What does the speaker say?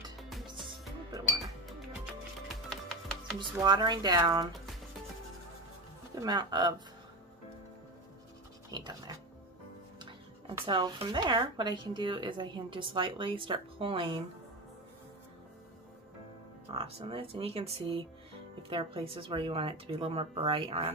Just a little bit of water. There we go. So I'm just watering down the amount of paint on there. And so from there, what I can do is I can just lightly start pulling off some of this, and you can see if there are places where you want it to be a little more bright around.